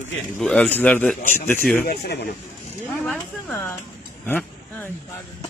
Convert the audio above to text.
Bu eltiler de çitletiyor. Baksana. Ha? Ha, pardon.